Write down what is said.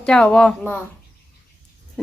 เจ้าบ่ บ่